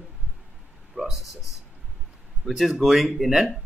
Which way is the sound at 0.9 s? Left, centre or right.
Centre.